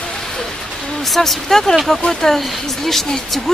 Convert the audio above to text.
Сам спектакль, он какой-то излишне тягучий.